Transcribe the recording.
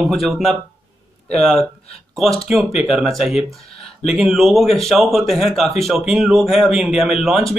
मुझे उतना कॉस्ट क्यों पे करना चाहिए। लेकिन लोगों के शौक होते हैं, काफ़ी शौकीन लोग हैं। अभी इंडिया में लॉन्च भी।